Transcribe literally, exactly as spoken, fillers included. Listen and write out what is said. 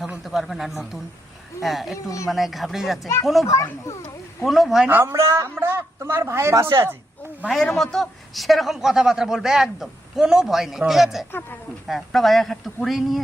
বলতে পারবে না, নতুন, হ্যাঁ, একটু মানে ঘাবড়ে যাচ্ছে, কোনো ভয় নেই, কোনো ভয় নেই। আমরা আমরা তোমার ভাইয়ের মতো- পাশে আছি। ভাইয়ের মতো সেরকম কথাবার্তা বলবে, একদম কোনো ভয় নেই, ঠিক আছে? হ্যাঁ, আমরা বাজার ঘাট তো করেই নিয়ে।